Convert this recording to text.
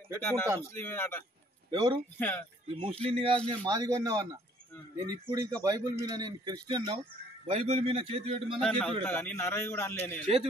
పెట్టుకుంటాను. ఎవరు ఈ ముస్లింని కాదు, నేను మాదిగొన్నావు అన్న. నేను ఇప్పుడు ఇంకా బైబుల్ మీద, నేను క్రిస్టియన్, బైబుల్ మీద చేతి పెట్టమన్నా చేతి పెడతా. చేతి.